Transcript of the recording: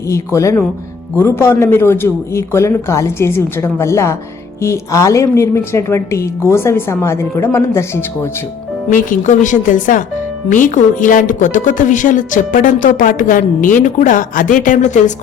ఈ కొలను గురు పౌర్ణమి రోజు ఈ కొలను ఖాళీ చేసి ఉంచడం వల్ల ఈ ఆలయం నిర్మించినటువంటి గోసవి సమాధిని కూడా మనం దర్శించుకోవచ్చు. మీకు ఇంకో విషయం తెలుసా? మీకు ఇలాంటి కొత్త కొత్త విషయాలు చెప్పడంతో పాటుగా నేను కూడా అదే టైంలో.